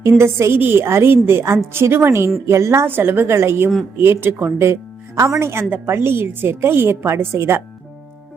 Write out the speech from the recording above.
இந்த செய்தியை அறிந்து அந்த சிறுவனின் எல்லா செலவுகளையும் ஏற்றுக்கொண்டு அவனை அந்த பள்ளியில் சேர்க்க ஏற்பாடு செய்தார்.